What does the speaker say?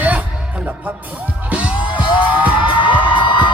갑니다. 팝.